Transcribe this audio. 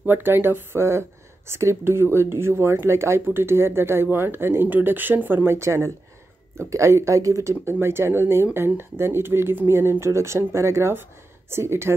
What kind of script do you want? Like I put it here that I want an introduction for my channel. Okay, I give it my channel name, and then it will give me an introduction paragraph. See, it has.